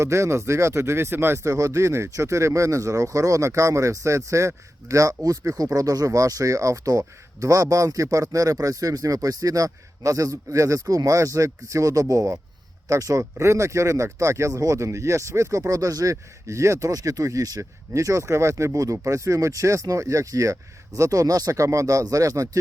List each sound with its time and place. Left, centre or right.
0.0 s speech: right